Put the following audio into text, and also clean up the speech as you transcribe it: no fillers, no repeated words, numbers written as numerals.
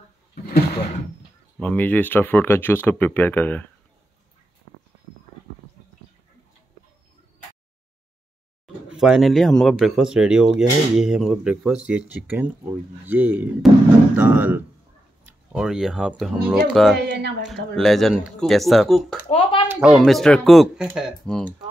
Mummy जो star fruit का juice को प्रिपेयर कर रहे हैं। फाइनली हम लोग का ब्रेकफास्ट रेडी हो गया है। ये है हम लोग का ब्रेकफास्ट, ये चिकन और ये दाल। और यहाँ पे हम लोग का लेजेंड केशव, ओ मिस्टर कुक।